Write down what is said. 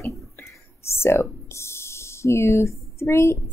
So Q3.